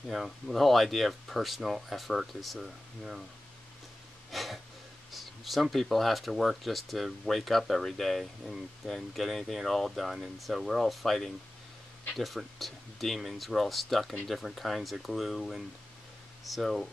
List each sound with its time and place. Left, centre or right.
0.1 s speech: centre
4.3 s a sound: centre
5.1 s speech: centre